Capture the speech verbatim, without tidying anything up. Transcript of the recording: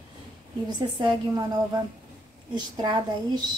E você segue uma nova estrada aí.